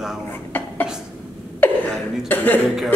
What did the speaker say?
That one. Yeah, you need to be very careful.